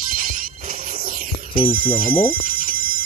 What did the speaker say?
Seems normal.